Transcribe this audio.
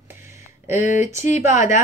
Çiğ badem.